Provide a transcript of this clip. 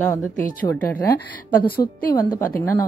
வந்து தேய்ச்சி விட்டுடுறேன். இப்போ அதை சுற்றி வந்து பார்த்திங்கன்னா நான்